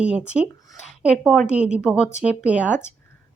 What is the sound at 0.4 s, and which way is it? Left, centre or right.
Speech, centre.